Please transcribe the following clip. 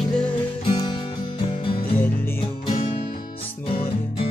Yal yiwen s tmuɣli.